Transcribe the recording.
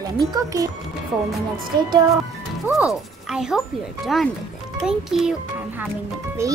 Let me cook it. 4 minutes later. Oh, I hope you're done with it. Thank you. I'm having a